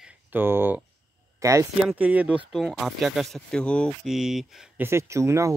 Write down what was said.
तो कैल्शियम के लिए दोस्तों आप क्या कर सकते हो कि जैसे चूना।